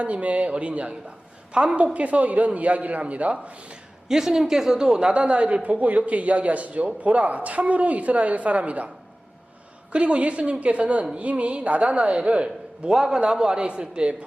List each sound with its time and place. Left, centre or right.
0.0 s a man's voice: right
4.1 s speech: centre
5.1 s a man's voice: right
9.9 s a man's voice: right
12.9 s speech: centre
13.1 s a man's voice: right